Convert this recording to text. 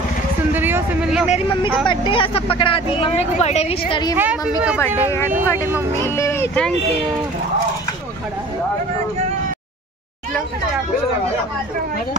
सुंदरियों से मिल लो। मेरी मम्मी का बर्थडे है, सब पकड़ा दिए। मम्मी को बर्थडे विश करिए, मेरी मम्मी का बर्थडे है। Happy birthday mummy. Thank you.